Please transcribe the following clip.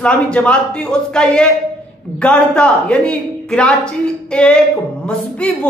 इस्लामी जमात थी उसका ये गढ़ था, यानी कराची एक मजहबी।